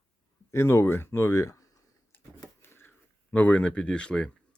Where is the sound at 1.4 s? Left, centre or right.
Left.